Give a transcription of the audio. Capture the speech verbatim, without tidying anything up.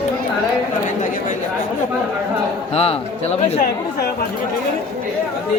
हां, त्याला पण घेतो.